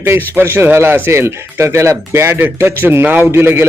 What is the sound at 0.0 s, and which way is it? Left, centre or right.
Speech, right.